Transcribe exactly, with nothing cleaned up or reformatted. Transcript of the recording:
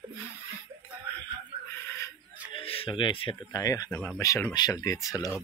So guys, ito tayo. Namamasyal-masyal dito sa loob.